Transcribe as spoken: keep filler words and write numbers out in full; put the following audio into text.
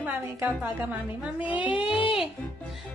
Mami, ikaw tawagan Mami. Mami!